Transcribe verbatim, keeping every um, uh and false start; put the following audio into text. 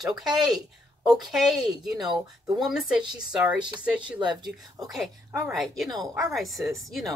Okay, okay, you know, the woman said she's sorry. She said she loved you. Okay, all right, you know, all right, sis, you know.